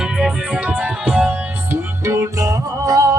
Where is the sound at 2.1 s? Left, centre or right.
Right.